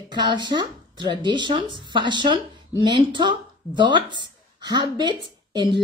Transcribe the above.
Culture, traditions, fashion, mental, thoughts, habits and.